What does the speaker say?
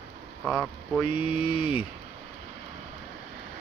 かっこいい。